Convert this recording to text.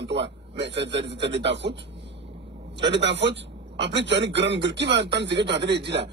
Toi. Mais c'est de ta faute. C'est de ta faute. En plus, tu as une grande gueule. Qui va entendre ce que tu es en train de dire là?